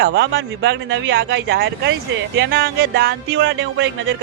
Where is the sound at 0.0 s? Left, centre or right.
Right.